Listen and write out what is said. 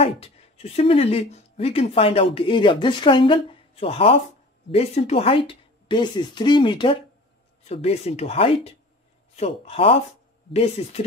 Height. So similarly, we can find out the area of this triangle. So half base into height, base is 3 meter. So base into height. So half base is 3.